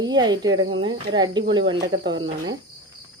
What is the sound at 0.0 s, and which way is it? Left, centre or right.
Speech, centre.